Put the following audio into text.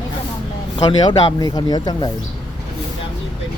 ข้าวเหนียวดำนี่ข้าวเหนียวจังได ข้าวเหนียวดำนี่เป็น